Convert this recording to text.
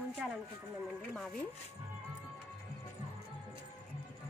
ఉంచాలనుకుంటున్నామండి మావి.